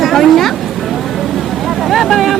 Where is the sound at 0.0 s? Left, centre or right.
Centre.